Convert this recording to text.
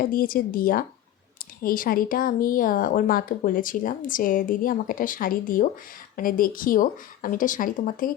দিয়েছে দিয়া। এই শাড়িটা আমি ওর মাকে বলেছিলাম যে দিদি আমাকে একটা শাড়ি দিও, মানে দেখিও, আমি একটা শাড়ি তোমার থেকে।